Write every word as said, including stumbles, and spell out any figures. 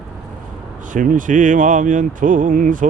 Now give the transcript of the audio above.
심심하면 등소.